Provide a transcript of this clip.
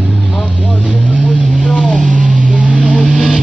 En troisième position, le numéro